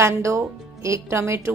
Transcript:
કાંદો, એક ટમેટું.